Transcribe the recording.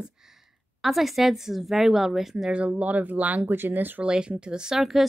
As I said, this is very well written. There's a lot of language in this relating to the circus.